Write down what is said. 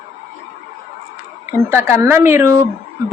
ఇంతకన్నా మీరు.